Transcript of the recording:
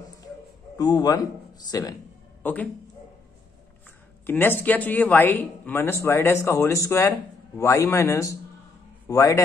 217। Okay, next क्या चाहिए, y minus Y dash का whole square, y minus y।